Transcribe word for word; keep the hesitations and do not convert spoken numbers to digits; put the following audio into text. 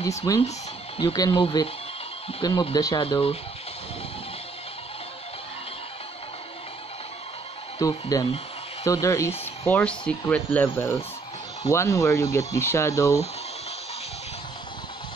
These wings, you can move it. You can move the shadow. Two of them. So there is four secret levels. One where you get the shadow.